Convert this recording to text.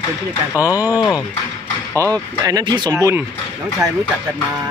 เป็นผู้จัดการ อ๋อ อ๋ออันนั้นพี่สมบุญ น้องชายรู้จักกันมา